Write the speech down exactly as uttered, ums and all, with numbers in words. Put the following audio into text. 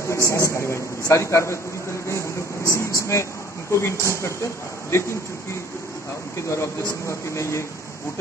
सारी कार्रवाई सारी कार्रवाई पूरी कर ली गई। हम लोग इसी इसमें उनको भी इंक्लूड करते हैं, लेकिन चूंकि उनके द्वारा ऑब्जेक्शन हुआ कि नहीं, ये वोटर।